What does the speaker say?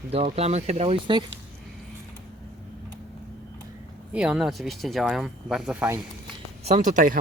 Do klamek hydraulicznych. I one oczywiście działają bardzo fajnie. Są tutaj